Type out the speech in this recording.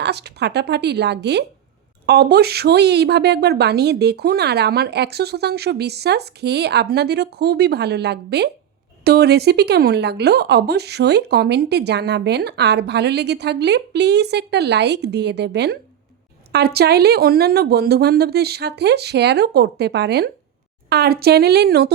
Just ফাটাফাটি লাগে। অবশ্যই এইভাবে একবার বানিয়ে দেখুন, আর আমার 100% বিশ্বাস খেয়ে আপনাদেরও খুবই ভালো লাগবে। তো রেসিপি কেমন লাগলো অবশ্যই কমেন্টে জানাবেন, আর ভালো লেগে থাকলে প্লিজ একটা লাইক দিয়ে দেবেন, আর চাইলে অন্যান্য বন্ধুবান্ধবদের সাথে শেয়ারও করতে পারেন। আর চ্যানেলের নতুন